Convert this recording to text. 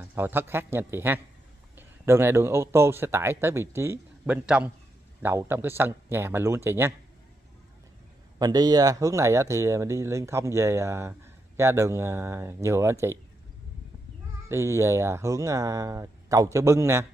Nội thất khác nha anh chị ha. Đường này đường ô tô xe tải tới vị trí bên trong, đậu trong cái sân nhà mình luôn chị nha. Mình đi hướng này thì mình đi liên thông về ra đường nhựa anh chị. Đi về hướng cầu Chợ Bưng nè.